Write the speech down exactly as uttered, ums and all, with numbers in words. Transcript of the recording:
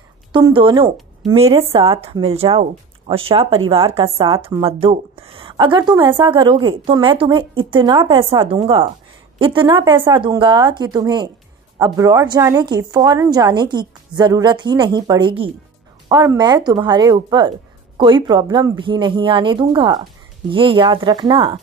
तुम दोनों मेरे साथ मिल जाओ और शाह परिवार का साथ मत दो। अगर तुम ऐसा करोगे तो मैं तुम्हें इतना पैसा दूंगा, इतना पैसा दूंगा कि तुम्हें अब्रॉड जाने की, फॉरेन जाने की ज़रूरत ही नहीं पड़ेगी और मैं तुम्हारे ऊपर कोई प्रॉब्लम भी नहीं आने दूंगा, ये याद रखना।